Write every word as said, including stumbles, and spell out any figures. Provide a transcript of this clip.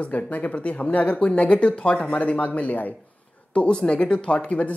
उस घटना के प्रति हमने अगर कोई नेगेटिव थॉट हमारे दिमाग में ले आए तो उस नेगेटिव थॉट की वजह।